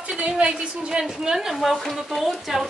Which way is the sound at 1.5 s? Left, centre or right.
Centre.